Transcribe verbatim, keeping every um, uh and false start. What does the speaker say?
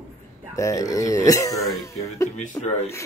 That Give it to me is. straight. Give it to me straight.